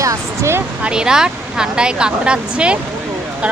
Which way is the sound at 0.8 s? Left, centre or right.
Centre.